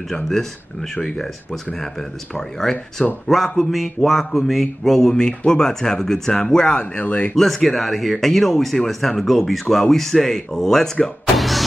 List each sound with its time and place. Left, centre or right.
0.1 s speech: centre
7.0 s speech: left
7.3 s speech: centre